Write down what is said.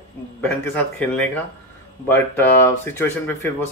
बहन के साथ खेलने का, बट सिचुएशन में फिर वो।